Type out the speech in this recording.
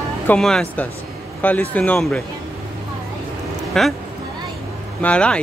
¿Cómo estás? ¿Cuál es tu nombre? ¿Eh? Maray.